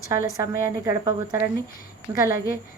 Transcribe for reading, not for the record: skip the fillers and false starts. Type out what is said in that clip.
చాలా సమయాన్ని గడపబోతారని, ఇంకా అలాగే.